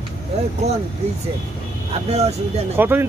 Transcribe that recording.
এই কোন দিয়েছে? আপনার অসুবিধা নেই। কতদিন?